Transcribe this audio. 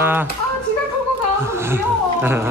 아, 지가 끌고 가. 너무 귀여워.